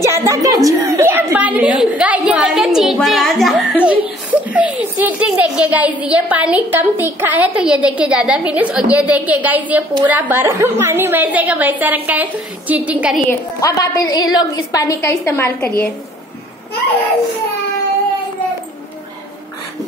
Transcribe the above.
ज्यादा कर चुकी है पानी। गाइस ये देखिए चीटिंग देखिए गाइस, ये पानी कम तीखा है तो ये देखिए ज्यादा फिनिश। और ये देखिए गाइस ये पूरा भरा पानी वैसे का वैसा रखा है। चीटिंग करिए। अब आप ये लोग इस पानी का इस्तेमाल करिए।